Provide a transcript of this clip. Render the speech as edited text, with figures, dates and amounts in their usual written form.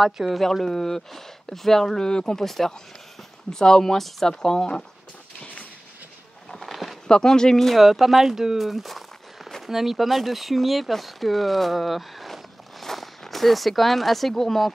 Vers le composteur. Comme ça, au moins, si ça prend. Par contre, j'ai mis pas mal de... On a mis pas mal de fumier parce que c'est quand même assez gourmand.